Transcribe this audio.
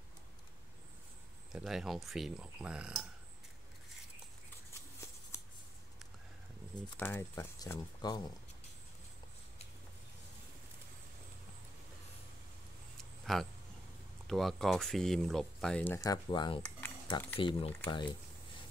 จะได้ห้องฟิล์มออกมา อันนี้ป้ายประจำกล้อง ผลัก ตัวกอฟิล์มหลบไปนะครับวางตักฟิล์มลงไป